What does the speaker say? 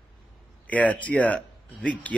Yatia dhiki.